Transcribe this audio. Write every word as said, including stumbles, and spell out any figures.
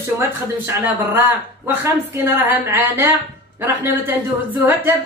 وما تخدمش على برا، واخا مسكينه راها معانا، راه حنا ما تندوزوها حتى.